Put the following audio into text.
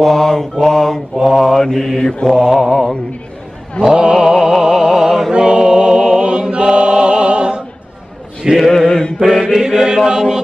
Juan, Juan, Juan y Juan. A Ronda siempre vive la.